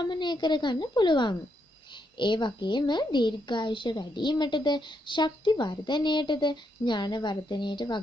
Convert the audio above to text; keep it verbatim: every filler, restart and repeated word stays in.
සමනය කරගන්න පුළුවන්. ඒ වගේම දීර්ඝායුෂ වැඩීමටද, ශක්ති වර්ධනයටද, ඥාන වර්ධනයට.